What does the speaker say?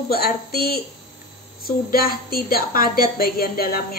Berarti sudah tidak padat bagian dalamnya.